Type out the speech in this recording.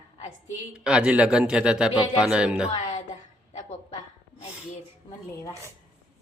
આજથી આજે લગ્ન થયા હતા તારા પપ્પાના એમના. આયા હતા તારા પપ્પા મારા ઘેર મને લેવા.